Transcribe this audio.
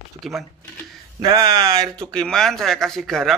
Cukiman. Nah, air cukiman saya kasih garam.